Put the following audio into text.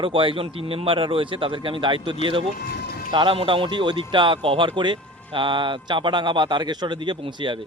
আরও কয়েকজন টিম মেম্বাররা রয়েছে, তাদেরকে আমি দায়িত্ব দিয়ে দেবো। তারা মোটামুটি ওই দিকটা কভার করে চাঁপাডাঙ্গা বা তারকেশ্বরের দিকে পৌঁছে যাবে।